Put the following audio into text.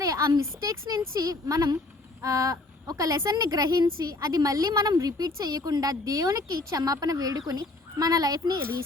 ఆ మిస్టేక్స్ నుంచి మనం ఒక లెసన్ని గ్రహించి అది మళ్ళీ మనం రిపీట్ చేయకుండా దేవునికి క్షమాపణ వేడుకొని మన లైఫ్ని.